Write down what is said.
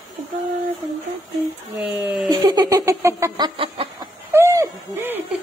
Yay!